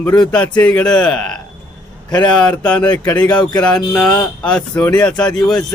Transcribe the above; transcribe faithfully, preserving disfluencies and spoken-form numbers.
अमृताचे गड. खऱ्या अर्थानं कडेगावकरांना आज सोन्याचा दिवस.